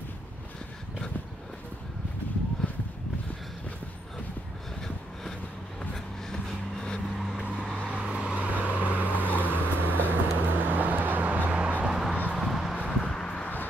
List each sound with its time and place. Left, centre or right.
6.3 s vehicle: centre
7.7 s vehicle: right
11.9 s a sound: centre
12.4 s vehicle: centre
12.9 s vehicle: centre